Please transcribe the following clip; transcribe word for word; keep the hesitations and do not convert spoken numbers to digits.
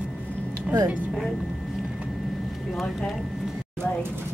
Good. Feel okay? Leg.